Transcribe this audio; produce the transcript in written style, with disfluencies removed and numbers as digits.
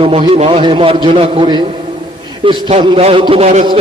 মহিমায় মার্জনা করে স্থান দাও তোমার।